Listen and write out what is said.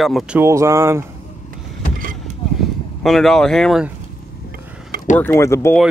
Got my tools on. $100 hammer. Working with the boys.